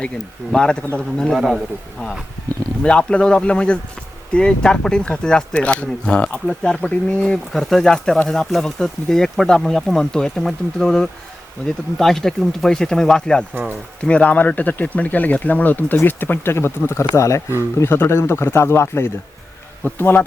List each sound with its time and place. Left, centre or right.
0.5 s speech: centre
1.3 s a man's voice: centre
2.8 s speech: centre